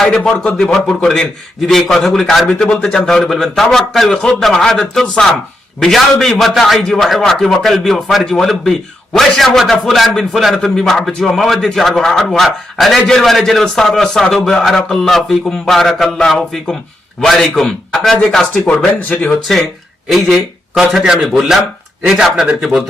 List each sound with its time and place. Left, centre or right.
0.5 s a man's voice: centre
18.7 s speech: left
20.1 s a man's voice: centre
20.7 s a man's voice: centre